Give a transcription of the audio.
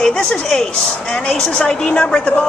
This is Ace, and Ace's ID number at the ball.